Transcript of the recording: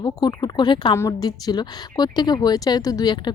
খুটখুট করে কামড় দিচ্ছিল, কোত্থেকে হয়েছে হয়তো দুই একটা।